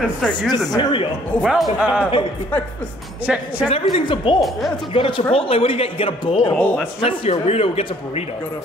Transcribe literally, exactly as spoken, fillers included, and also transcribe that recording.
Start using cereal. Well, uh, breakfast. Check, check. Because everything's a bowl. Yeah, it's a you go to Chipotle, what do you get? You get a bowl. Bowl, that's true. Unless you're a weirdo who gets a burrito. Go to